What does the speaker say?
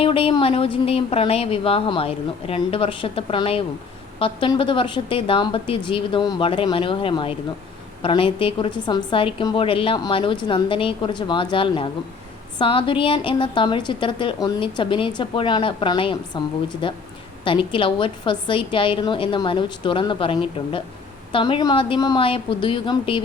നന്ദനയുടെയും മനോജിന്റെയും പ്രണയ വിവാഹമായിരുന്നു. 2 വർഷത്തെ പ്രണയവും 19 വർഷത്തെ ദാമ്പത്യ ജീവിതവും വളരെ മനോഹരമായിരുന്നു. പ്രണയത്തെക്കുറിച്ച് സംസാരിക്കുമ്പോഴെല്ലാം മനോജ് നന്ദനയെക്കുറിച്ച് വാചാലനാകും. സാതുരിയാൻ എന്ന തമിഴ് ചിത്രത്തിൽ ഒന്നിച്ചഭിനയിച്ചപ്പോഴാണ് പ്രണയം സംഭവിച്ചത്. തനിക്ക് love at first sight ആയിരുന്നു എന്ന് മനോജ് തുറന്നു പറഞ്ഞിട്ടുണ്ട്. തമിഴ് മാധ്യമമായ പുതുയുഗം ടിവി.